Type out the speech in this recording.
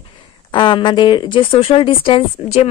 আমাদের যে social distance যে।